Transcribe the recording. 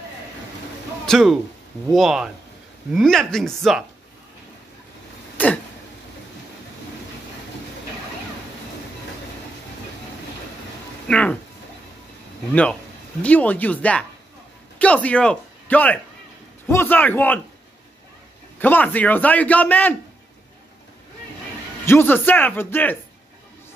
2, 1. Nothing's up. No, you won't use that. Go, Zero. Got it. What's that one? Come on, Zero. Is that you got, man? Use the sand for this.